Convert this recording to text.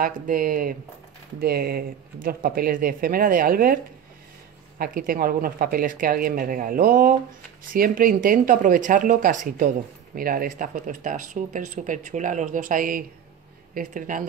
De los papeles de Ephemera de Albert. Aquí tengo algunos papeles que alguien me regaló. Siempre intento aprovecharlo casi todo. Mirad, esta foto está súper, súper chula. Los dos ahí estrenando.